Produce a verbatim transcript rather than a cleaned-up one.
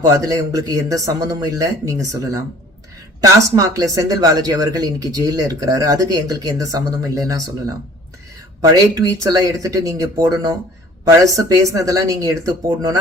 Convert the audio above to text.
அப்போ அதுல உங்களுக்கு எந்த சம்மந்தமும் இல்லை நீங்க சொல்லலாம். டாஸ்மாக்ல செந்தில் பாலாஜி அவர்கள் இன்னைக்கு ஜெயிலில் இருக்கிறாரு, அதுக்கு எங்களுக்கு எந்த சம்மந்தமும் இல்லைன்னா சொல்லலாம். பழைய ட்வீட்ஸ் எல்லாம் எடுத்துட்டு நீங்க போடணும், பழசு பேசினதெல்லாம் நீங்க எடுத்து போடணும்னா.